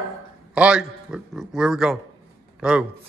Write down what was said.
Hi, where are we going? Oh.